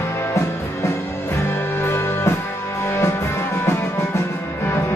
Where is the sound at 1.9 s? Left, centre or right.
Left.